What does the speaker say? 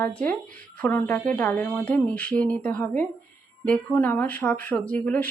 সাহায্যে ফোড়নটাকে ডালের মধ্যে মিশিয়ে নিতে হবে। দেখুন, আমার সব সবজিগুলো।